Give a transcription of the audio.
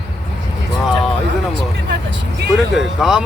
와, 이거는 뭐. 집회마다 신기해요. 그러니까.